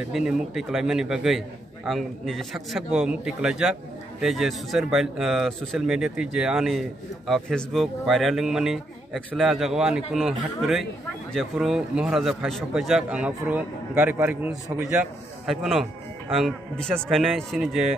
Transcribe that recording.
Bini mukti klaimani bagwi ang nije sak sak bo mukti klaijak tei je social media tei je ani Facebook viral wngmani actually ah jagao ani kuno hat kwrwi jephuru Maharaja phai sokpaijak ang aphuru gari parking sogwijak haiphano ang bisas khainai chini je.